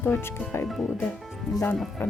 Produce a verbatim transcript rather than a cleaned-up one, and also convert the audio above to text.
Дочки хай буде. Сніданок.